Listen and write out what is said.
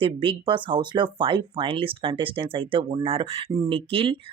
Big boss హౌస్లో 5 finalist contestants అయితే ఉన్నారు. నిఖిల్,